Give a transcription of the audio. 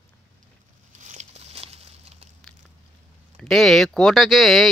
అంటే కోటకే.